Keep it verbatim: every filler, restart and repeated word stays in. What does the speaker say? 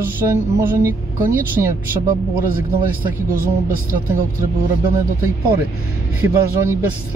Że może niekoniecznie trzeba było rezygnować z takiego złomu bezstratnego, który był robiony do tej pory. Chyba że oni bezstratnie.